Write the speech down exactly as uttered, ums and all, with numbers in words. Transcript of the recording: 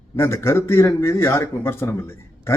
இந்த கருத்தியலின் மீது யாருக்கும் விமர்சனம் இல்லை.